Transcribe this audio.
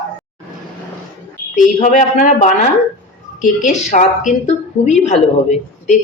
তো এইভাবে আপনারা বানান, কেকের স্বাদ কিন্তু খুবই ভালো হবে।